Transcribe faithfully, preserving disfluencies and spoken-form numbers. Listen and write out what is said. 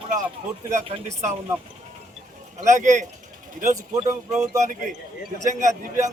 కూడా పూర్తిగా ఖండిస్తూ ఉన్నాం. అలాగే ఈరోజు కూటమి ప్రభుత్వానికి నిజంగా దివ్యాంగ.